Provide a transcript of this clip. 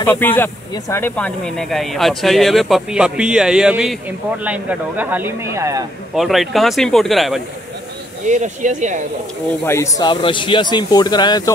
Puppies ये 5.5 महीने का है ये। अच्छा, ये अभी पपी है, ये अभी इंपोर्ट लाइन का डॉग है, हाल ही में ही आया। ऑल राइट, कहाँ से इंपोर्ट कराया भाई? ये रशिया से आया था। ओ भाई साहब, रशिया से इंपोर्ट कराया है। तो।